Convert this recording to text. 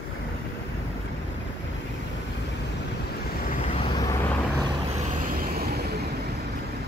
(no speech)